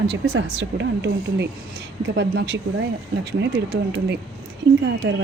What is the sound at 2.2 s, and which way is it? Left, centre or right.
A woman's voice, right.